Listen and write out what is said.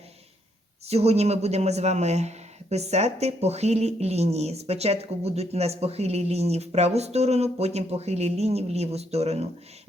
Сьогодні ми будемо з вами писати похилі лінії. Спочатку будуть у нас похилі лінії в праву сторону, потім похилі лінії в ліву сторону.